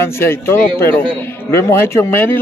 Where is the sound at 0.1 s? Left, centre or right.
Left.